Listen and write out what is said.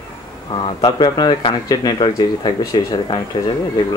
তারপরে আপনাদের connected network যেটি থাকবে সেই সাথে কানেক্ট হয়ে যাবে। রেগুলার।